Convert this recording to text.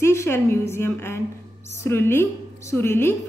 Seashell Museum and Suruli.